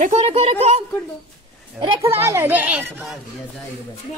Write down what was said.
रखो रखो रखो, रखवा लो ले।